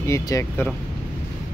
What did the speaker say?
اے check کرو۔